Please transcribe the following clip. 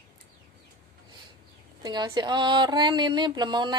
Tinggal si Oren ini belum mau.